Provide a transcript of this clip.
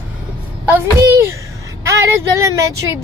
Of me at Elementary.